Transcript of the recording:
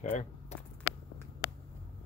Okay.